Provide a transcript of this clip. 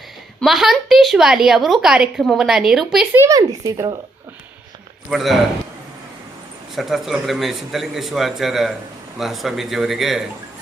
ಮಹಂತೇಶ್ ವಾಲಿ ಅವರು ಕಾರ್ಯಕ್ರಮವನ್ನು ನಿರೂಪಿಸಿ ವಂದಿಸಿದರು. ಪಡೆದ ಸಟಸ್ಥಲ ಬ್ರಹ್ಮೆ ಸಿದ್ಧಲಿಂಗ ಶಿವಾಚಾರ್ಯ ಮಹಾಸ್ವಾಮೀಜಿಯವರಿಗೆ.